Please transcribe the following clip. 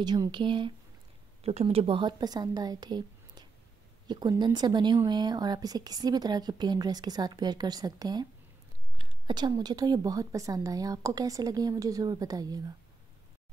झुमके हैं जो कि मुझे बहुत पसंद आए थे। ये कुंदन से बने हुए हैं और आप इसे किसी भी तरह के प्लेन ड्रेस के साथ पेयर कर सकते हैं। अच्छा, मुझे तो ये बहुत पसंद आया, आपको कैसे लगे ये मुझे ज़रूर बताइएगा।